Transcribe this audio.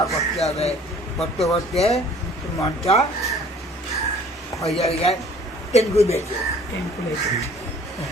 করতে হবে, করতে করতে মনটা হয়ে যাবে ট্রেনকুইলাইজার। ট্র্যাঙ্কুলাইজার।